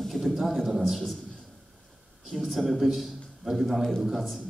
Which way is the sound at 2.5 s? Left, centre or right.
Centre.